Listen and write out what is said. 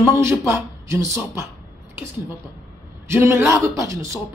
Mange pas, je ne sors pas. Qu'est-ce qui ne va pas? Je ne me lave pas, je ne sors pas.